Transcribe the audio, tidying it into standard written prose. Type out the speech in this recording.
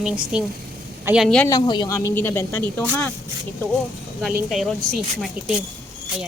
Aming sting. Ayan, yan lang ho yung aming ginabenta dito ha. Ito oh, galing kay Rodsy Marketing. Ayan.